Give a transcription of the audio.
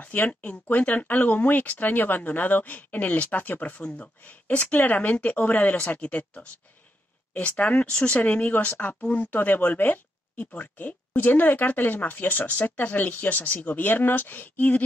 Encuentran algo muy extraño abandonado en el espacio profundo. Es claramente obra de los arquitectos. ¿Están sus enemigos a punto de volver? ¿Y por qué? Huyendo de cárteles mafiosos, sectas religiosas y gobiernos, Idris.